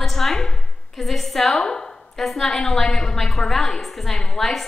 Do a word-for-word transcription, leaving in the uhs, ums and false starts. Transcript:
The time? Because if so, that's not in alignment with my core values, because I'm lifestyle.